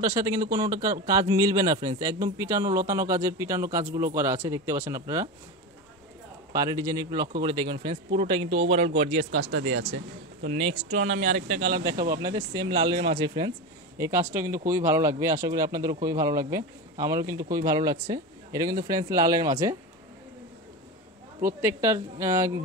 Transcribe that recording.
সাথে কিন্তু কোনো কাজ মিলবে না ফ্রেন্ডস, একদম পিটানো লতানো কাজের পিটানো কাজগুলো করা আছে, দেখতে পাচ্ছেন আপনারা। পাড়ের ডিজাইন একটু লক্ষ্য করে দেখবেন ফ্রেন্ডস, পুরোটা কিন্তু ওভারঅল গর্জিয়াস কাজটা দেওয়া আছে। তো নেক্সট ওয়ান আমি আরেকটা কালার দেখাবো আপনাদের, সেম লালের মাঝে ফ্রেন্ডস। এই কাজটাও কিন্তু খুবই ভালো লাগবে, আশা করি আপনাদেরও খুবই ভালো লাগবে, আমারও কিন্তু খুবই ভালো লাগছে। এটা কিন্তু ফ্রেন্ডস লালের মাঝে, প্রত্যেকটার।